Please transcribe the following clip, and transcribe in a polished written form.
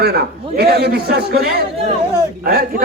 না, এটা আমি বিশ্বাস করি। হ্যাঁ।